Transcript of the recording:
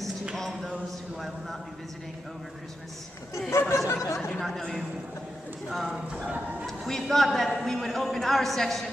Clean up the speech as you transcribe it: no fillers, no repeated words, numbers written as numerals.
To all those who I will not be visiting over Christmas, because I do not know you. We thought that we would open our section.